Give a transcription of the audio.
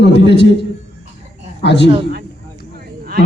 होती त्याची आजी.